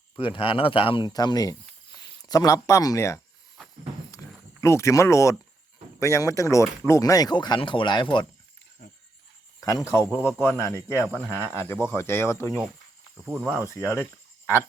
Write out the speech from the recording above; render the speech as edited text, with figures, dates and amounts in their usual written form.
พื้นฐานเฮาสามซ้ำนี่ สำหรับปั๊มเนี่ย ลูกที่มันโหลด เป็นหยังมันจังโหลด ลูกในเขาขันเข้าหลายโพด ขันเข้าเพราะว่าก่อนหน้านี้แก้ปัญหาอาจจะบ่เข้าใจว่าตัวยกพูดว่าเอาเสียเลยอัด